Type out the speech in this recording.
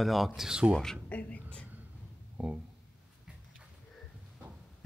Hala aktif su var. Evet. O.